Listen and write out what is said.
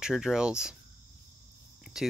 TruDrills to